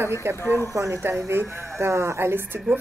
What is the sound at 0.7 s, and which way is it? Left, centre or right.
Speech, right.